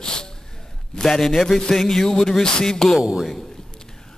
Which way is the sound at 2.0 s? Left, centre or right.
Left.